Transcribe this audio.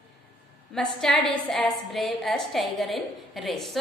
Mustard is as brave as tiger in rage. So